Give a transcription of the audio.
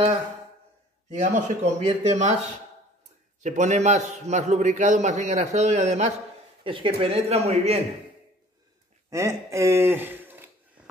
Digamos, se convierte más, se pone más lubricado, más engrasado y además es que penetra muy bien, ¿eh?